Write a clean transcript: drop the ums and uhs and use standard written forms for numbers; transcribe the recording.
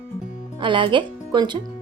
అలాగే కొంచెం.